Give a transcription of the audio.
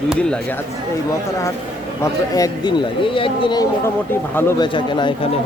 2 দিন লাগে। আজ এই মৌখাড়া হাট মাত্র একদিন লাগে। এই একদিনেই মোটামুটি ভালো বেচা কেনা এখানে।